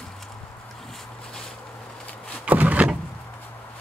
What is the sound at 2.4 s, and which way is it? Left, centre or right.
Vehicle, right.